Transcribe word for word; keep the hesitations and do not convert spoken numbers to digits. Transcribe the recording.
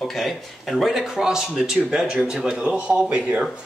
Okay, and right across from the two bedrooms, you have like a little hallway here.